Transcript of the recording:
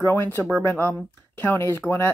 Growing suburban counties, Gwinnett.